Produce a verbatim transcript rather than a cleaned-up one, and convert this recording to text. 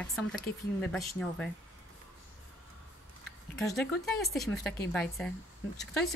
Są takie filmy baśniowe. I każdego dnia jesteśmy w takiej bajce. Czy ktoś